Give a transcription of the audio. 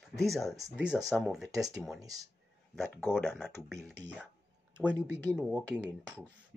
These are some of the testimonies that God anatubuildia. When you begin walking in truth.